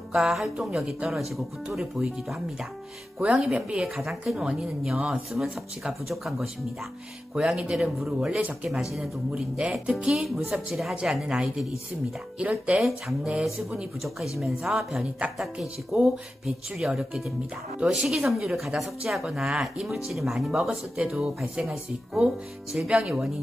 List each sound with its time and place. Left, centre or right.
0.1 s speech: centre
3.4 s speech: centre
4.0 s speech: centre
9.3 s speech: centre
12.4 s speech: centre
12.8 s speech: centre
21.0 s speech: centre
21.4 s speech: centre